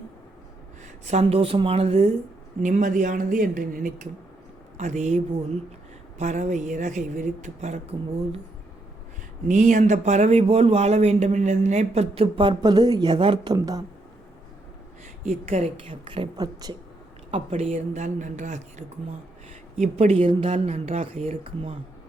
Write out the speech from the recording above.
சந்தோஷமானது, நிம்மதியானது என்று நினைக்கும். அதேபோல் பறவை இறகை விரித்து பறக்கும்போது நீ அந்த பறவை போல் வாழ வேண்டும் என்று நினைப்பது பார்ப்பது யதார்த்தம்தான். இக்கரைக்கு அக்கறை பச்சை. அப்படி இருந்தால் நன்றாக இருக்குமா? இப்படி இருந்தால் நன்றாக இருக்குமா?